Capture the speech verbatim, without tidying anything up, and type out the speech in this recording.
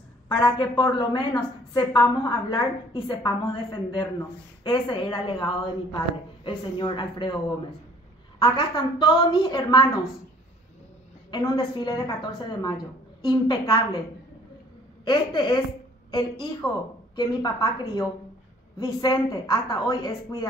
Para que por lo menos sepamos hablar y sepamos defendernos. Ese era el legado de mi padre, el señor Alfredo Gómez. Acá están todos mis hermanos en un desfile de catorce de mayo. Impecable. Este es el hijo que mi papá crió, Vicente, hasta hoy es cuidado.